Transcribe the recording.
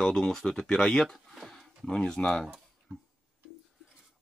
Думал, что это пироед, но не знаю.